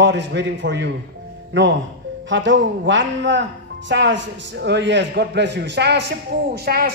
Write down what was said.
God is waiting for you. No, hatüo wan me, sha, yes, God bless you. Sha shippu, sha.